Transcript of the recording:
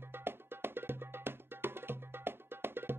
(no speech)